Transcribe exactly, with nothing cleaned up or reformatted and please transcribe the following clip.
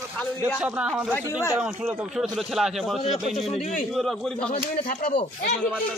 দেখছো আপনার আমাদের শুটিং কেমন, ছোট ছোট ছোট ছেলে আছে, বড় ছেলে পেয়ে নিয়ে কি করবো, গরিব মানুষ। থাপড়াবো।